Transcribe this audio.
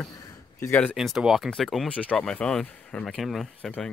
He's got his Insta walking stick. Almost just dropped my phone or my camera. Same thing.